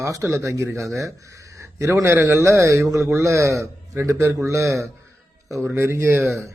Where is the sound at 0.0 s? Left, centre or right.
Right.